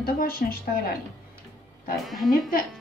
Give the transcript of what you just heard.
طبعا عشان نشتغل عليه. طيب هنبدأ.